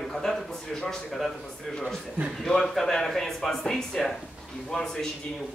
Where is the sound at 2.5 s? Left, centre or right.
Centre.